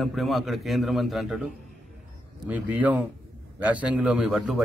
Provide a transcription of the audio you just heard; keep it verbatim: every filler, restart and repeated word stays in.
అప్పుడేమో అక్కడ కేంద్ర మంత్రి అంటాడు, మీ బియ్యం యాసంగిలో మీ వడ్లు.